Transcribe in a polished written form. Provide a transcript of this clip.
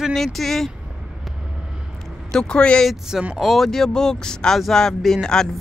Opportunity to create some audiobooks as I've been advised.